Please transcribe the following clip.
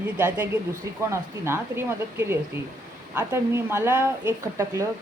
म्हणजे त्या जागी दुसरी कोण असती ना तरी मदत केली असती. आता मला एक खटकलं.